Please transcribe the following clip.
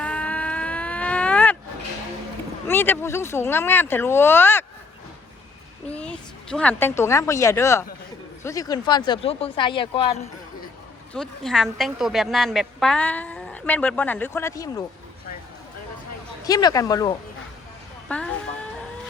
ดมีแต่ผู้สูงๆงามๆแต่ลูก มีสูหันแต่งตัวงามกว่าเหยียเด้อสูสิขึ้นฟ้อนเสิร์ฟสูปรึกษาเหยียก่อนสูห้ามแต่งตัวแบบนั้นแบบป้าดแม่นเบิดบ่นั่นหรือคนละทีมลูก ทีมเดียวกันบ่ลูกป้าด